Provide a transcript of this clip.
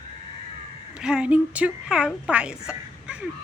Planning to have payasam.